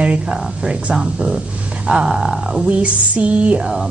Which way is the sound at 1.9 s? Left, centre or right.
Centre.